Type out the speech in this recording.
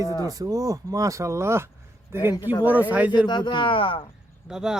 এই যে ধরছে, ও মাশাআল্লাহ, দেখেন কি বড় সাইজের পুঁটি। দাদা।